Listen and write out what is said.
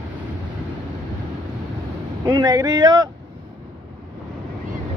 Un negrillo.